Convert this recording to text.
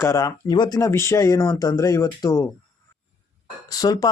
ಇವತ್ತಿನ ವಿಷಯ ಏನು ಅಂತಂದರೆ, ಇವತ್ತು ಸ್ವಲ್ಪ.